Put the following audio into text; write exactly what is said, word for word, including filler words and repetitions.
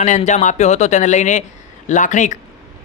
અંજામ આપ્યો હતો. તેને લઈને લાખણી.